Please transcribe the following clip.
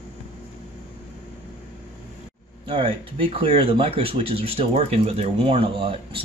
Alright, to be clear, the microswitches are still working, but they're worn a lot.